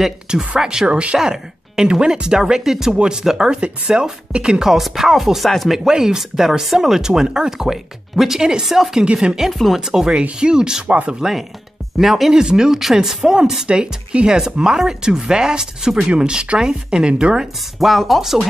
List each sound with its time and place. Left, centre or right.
0.0 s speech: centre
0.8 s speech: right; by 5.8 s centre
5.9 s speech: centre
9.0 s speech: right
9.5 s speech: centre
9.8 s speech: centre
10.9 s speech: right
11.1 s speech: centre
17.7 s speech: centre